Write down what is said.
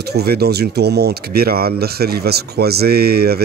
Trouver dans une tourmente كبيرة على الآخر. Il va se croiser avec.